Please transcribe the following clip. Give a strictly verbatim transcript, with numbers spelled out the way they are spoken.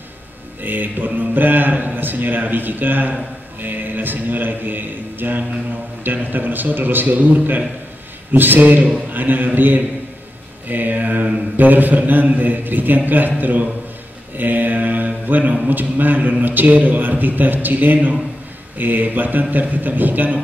Eh, por nombrar, la señora Vikki Carr, eh, la señora que ya no, ya no está con nosotros, Rocío Dúrcal, Lucero, Ana Gabriel, eh, Pedro Fernández, Cristian Castro, eh, bueno, muchos más, Los Nocheros, artistas chilenos, eh, bastante artistas mexicanos.